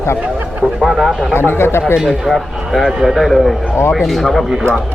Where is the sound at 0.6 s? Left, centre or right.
Centre.